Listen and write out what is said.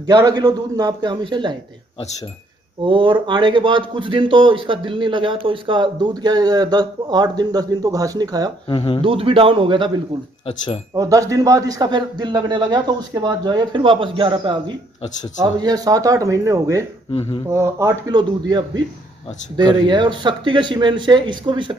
11 kilo दूध नाप के हम इसे लाए थे। अच्छा। और आने के बाद कुछ दिन तो इसका दिल नहीं लगा, तो इसका दूध क्या 8 दिन 10 दिन तो घास नहीं खाया, दूध भी डाउन हो गया था बिल्कुल। अच्छा। और 10 दिन बाद इसका फिर दिल लगने लगा, तो उसके बाद जो है फिर वापस 11 पे आ गई। अच्छा। अब ये 7-8 महीने हो गए, 8 किलो दूध ये अब भी दे रही है। और शक्ति के सीमेंट से इसको भी।